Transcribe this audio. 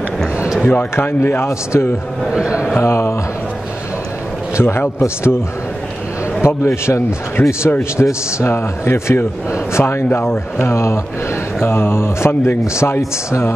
You are kindly asked to help us to publish and research this. If you find our funding sites.